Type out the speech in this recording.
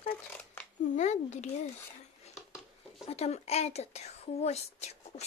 Вот надрезаем. Потом этот хвостик.